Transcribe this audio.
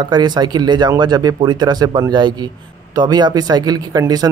आकर ये साइकिल ले जाऊंगा जब ये पूरी तरह से बन जाएगी। तो अभी आप इस साइकिल की कंडीशन।